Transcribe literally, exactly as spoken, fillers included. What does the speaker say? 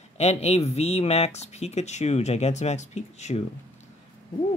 And a V MAX Pikachu, Gigantamax Pikachu. Ooh.